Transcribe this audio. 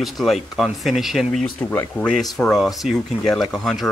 Used to like on finishing, we used to like race for see who can get like 100.